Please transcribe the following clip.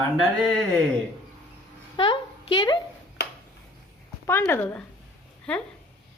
পান্ডা রে। হ্যাঁ, কে রে? পান্ডা দাদা। হ্যাঁ।